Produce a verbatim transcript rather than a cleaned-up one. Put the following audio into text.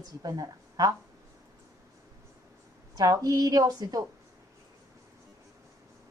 几分了啦。好，角一六十度。